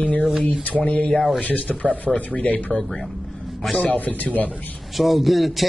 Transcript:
Nearly 28 hours just to prep for a 3-day program, myself and two others. So then it